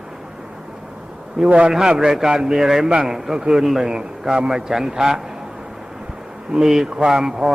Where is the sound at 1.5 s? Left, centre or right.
Right.